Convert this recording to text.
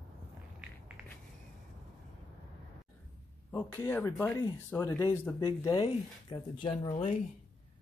Okay, everybody, so today's the big day. Got the General Lee.